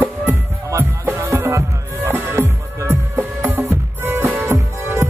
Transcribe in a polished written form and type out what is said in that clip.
हमार।